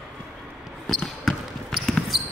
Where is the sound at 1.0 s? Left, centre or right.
Centre.